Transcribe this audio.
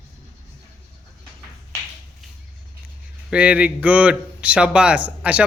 Very good, शाबास. अशा.